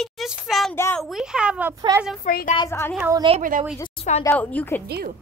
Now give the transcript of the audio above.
just found out we have a present for you guys on Hello Neighbor that we just found out you could do.